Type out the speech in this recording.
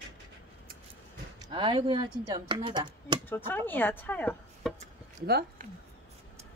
아이고야, 진짜 엄청나다. 조청이야, 차야. 이거?